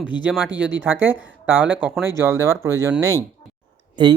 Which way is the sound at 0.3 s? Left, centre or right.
Right.